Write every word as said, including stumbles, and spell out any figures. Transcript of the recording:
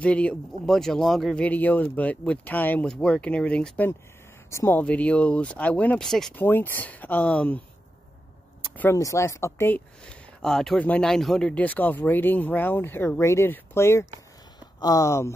Video, a bunch of longer videos, but with time, with work and everything, it's been small videos. I went up six points um, from this last update uh, towards my nine hundred disc golf rating round, or rated player. Um,